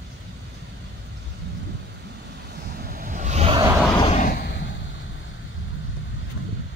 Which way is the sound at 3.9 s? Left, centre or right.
Left.